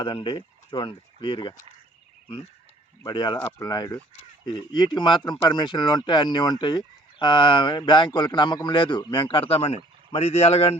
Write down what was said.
కాదండి, చూడండి క్లియర్గా. బడియాల అప్పలనాయుడు. ఇది వీటికి మాత్రం పర్మిషన్లు ఉంటాయి, అన్నీ ఉంటాయి. బ్యాంకు వాళ్ళకి నమ్మకం లేదు మేము కడతామని. మరి ఇది ఎలాగండి?